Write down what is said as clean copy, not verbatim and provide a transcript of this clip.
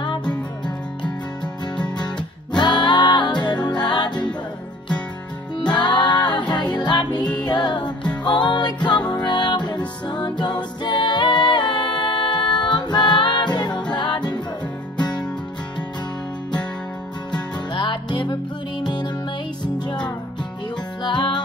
Lightning bug, my little lightning bug, my, how you light me up. Only come around when the sun goes down, my little lightning bug. Well, I'd never put him in a mason jar. He'll fly.